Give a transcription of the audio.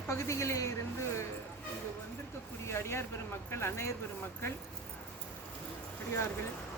பகுதிகளில் இருந்து இங்கு வந்திருக்கக்கூடிய அடியார் பெருமக்கள், அன்னையர் பெருமக்கள், அடியார்கள்.